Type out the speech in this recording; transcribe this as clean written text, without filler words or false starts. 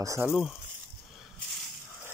Salud.